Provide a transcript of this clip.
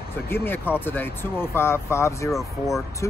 So give me a call today, 205-504-2.